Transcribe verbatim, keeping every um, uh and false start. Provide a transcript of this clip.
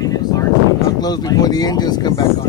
I'll close before the engines come back on.